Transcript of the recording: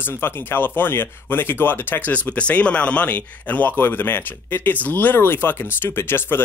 In fucking California when they could go out to Texas with the same amount of money and walk away with a mansion. It's literally fucking stupid just for the